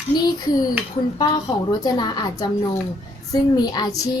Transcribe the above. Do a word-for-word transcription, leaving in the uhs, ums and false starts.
นี่คือคุณป้าของรจนาอาจจำนง ซึ่งมีอาชี